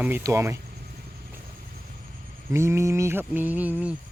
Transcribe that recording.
มีตัวไหม มีครับ มี